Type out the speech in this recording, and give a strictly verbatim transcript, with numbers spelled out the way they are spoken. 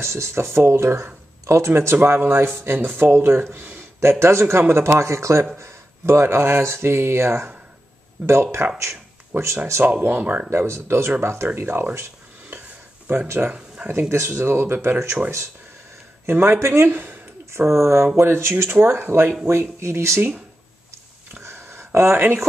This is the folder, Ultimate Survival Knife in the folder that doesn't come with a pocket clip, but has the uh, belt pouch, which I saw at Walmart. That was those are about thirty dollars. But uh, I think this was a little bit better choice, in my opinion, for uh, what it's used for, lightweight E D C. Uh, any questions?